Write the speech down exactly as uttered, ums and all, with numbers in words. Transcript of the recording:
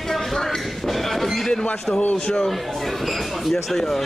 If you didn't watch the whole show, yes they are.